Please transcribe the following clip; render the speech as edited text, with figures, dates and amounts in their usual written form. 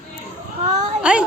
Ay!